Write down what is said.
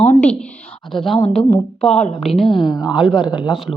தாண்டி அதை தான் வந்து முப்பால் அப்படின்னு ஆழ்வார்கள்லாம் சொல்லுவாங்க.